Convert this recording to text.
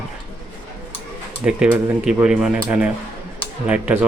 দেখতে পাচ্ছেন কি পরিমাণ এখানে লাইটটা।